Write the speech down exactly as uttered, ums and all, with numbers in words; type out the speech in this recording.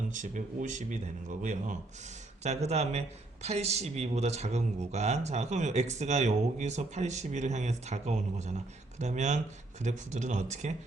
천칠백오십이 되는 거고요. 자, 그 다음에 팔십이보다 작은 구간. 자, 그러면 x가 여기서 팔십이를 향해서 다가오는 거잖아. 그러면 그래프들은 어떻게?